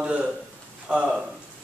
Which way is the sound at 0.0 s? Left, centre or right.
Centre.